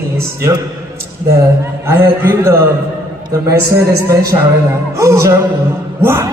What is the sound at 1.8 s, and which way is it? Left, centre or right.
A man's voice, right.